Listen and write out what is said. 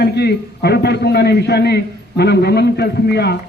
అవుపడుతుందనే విషయాన్ని మనం గమనించాల్సిందిగా.